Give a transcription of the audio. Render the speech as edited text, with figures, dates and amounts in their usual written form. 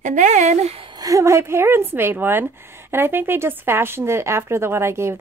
And then my parents made one, and I think they just fashioned it after the one I gave